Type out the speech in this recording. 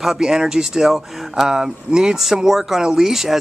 Puppy energy still. Needs some work on a leash, as